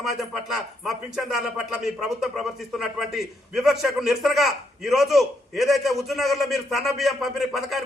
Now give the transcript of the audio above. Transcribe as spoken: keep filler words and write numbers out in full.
సమాజం పట్ల, మా పింఛన్దారుల పట్ల మీ ప్రభుత్వం ప్రవర్తిస్తున్నటువంటి వివక్షకు నిరసనగా ఈ రోజు ఏదైతే హుజూర్నగర్ లో మీరు సన్న బియ్యం పంపిణీ పథకాన్ని.